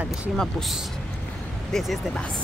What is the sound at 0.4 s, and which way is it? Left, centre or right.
Speech, centre.